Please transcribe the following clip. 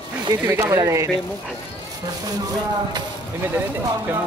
Identificamos el ADN. MTD.